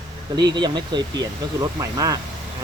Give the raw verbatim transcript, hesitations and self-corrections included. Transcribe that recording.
แบตเตอรี่ก็ยังไม่เคยเปลี่ยนก็คือรถใหม่มาก